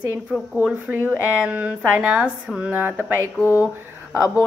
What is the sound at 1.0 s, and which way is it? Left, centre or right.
A woman's voice, right.